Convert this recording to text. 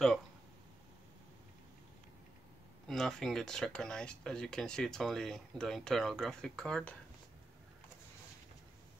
So nothing gets recognized. As you can see, it's only the internal graphic card.